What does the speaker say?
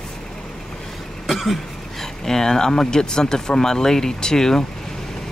And I'm gonna get something for my lady too.